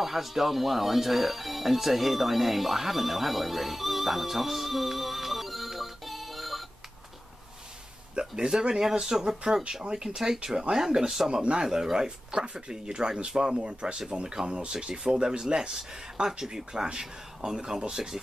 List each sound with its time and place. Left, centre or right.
0.0 s speech: centre
8.2 s speech: centre